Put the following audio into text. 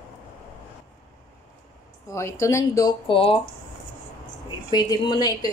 Oh, ito ng dough ko. Pwede mo na ito.